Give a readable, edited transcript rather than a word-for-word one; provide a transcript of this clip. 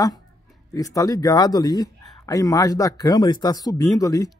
Ele está ligado ali, a imagem da câmera está subindo ali.